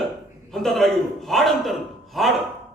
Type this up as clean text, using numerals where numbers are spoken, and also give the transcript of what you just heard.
ಅಂತದ್ರಾಗ ಇವ್ರು ಹಾಡಂತಾರಂತ ಹಾಡು.